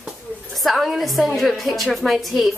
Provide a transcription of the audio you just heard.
So I'm going to send you a picture of my teeth.